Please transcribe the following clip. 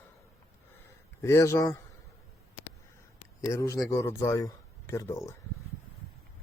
Wieża i różnego rodzaju pierdoły.